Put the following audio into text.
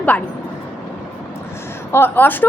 বাড়ি। অষ্টম।